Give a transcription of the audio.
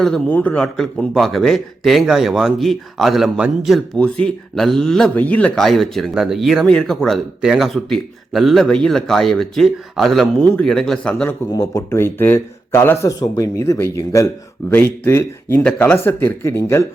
அல்லது 3 நாட்களுக்கு முன்பாகவே தேங்காயை வாங்கி அதில் மஞ்சள் பூசி நல்லா வெயிலில் காய வச்சிருங்க. அந்த ஈரமே இருக்கக்கூடாது. தேங்காய் சுற்றி நல்லா வெயிலில் காய வச்சு அதில் 3 இடங்களை சந்தன குங்குமம் பொட்டு வைத்து கலச சொம்பின் மீது வையுங்கள். வைத்து இந்த கலசத்திற்கு நீங்கள்